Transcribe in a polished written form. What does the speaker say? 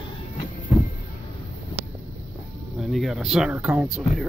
Then you got a center console here.